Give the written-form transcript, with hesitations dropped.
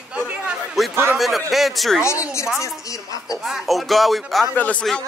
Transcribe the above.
We put them in the pantry. We didn't get a chance to eat them. Oh God, I fell asleep.